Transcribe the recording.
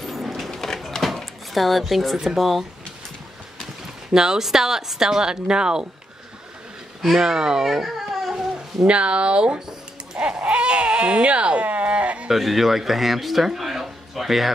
Stella thinks it's a ball. No, Stella, Stella, no. No. No. No. So did you like the hamster? We have.